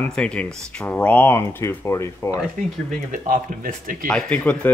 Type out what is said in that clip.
I'm thinking strong 244. I think you're being a bit optimistic here. I think with